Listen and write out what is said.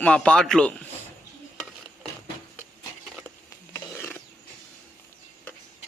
మా పాటలు.